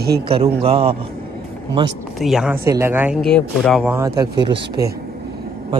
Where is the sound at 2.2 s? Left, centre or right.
Centre.